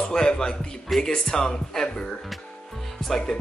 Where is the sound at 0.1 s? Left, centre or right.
Centre.